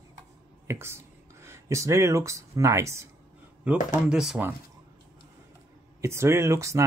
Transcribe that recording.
It really looks nice. Look on this one. It really looks nice.